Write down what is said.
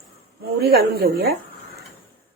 मोहरी घालून घेऊया.